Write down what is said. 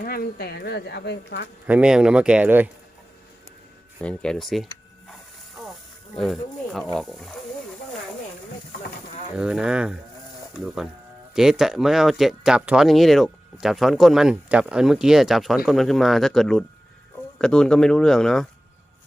ให้มันแตกแล้วจะเอาไปฟัก ให้แม่มันเอามาแกะเลยไหนแกะดูสิ ออก เออ เอาออก โอ้โหอยู่ว่างานแม่มันไม่มัน เออนะ ดูก่อน เจ๊จะไม่เอาเจ๊จับช้อนอย่างนี้เลยลูก จับช้อนก้นมัน จับอันเมื่อกี้อะจับช้อนก้นมันขึ้นมา ถ้าเกิดหลุดการ์ตูนก็ไม่รู้เรื่องเนาะ